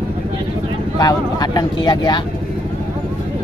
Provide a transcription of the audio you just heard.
का उद्घाटन किया गया।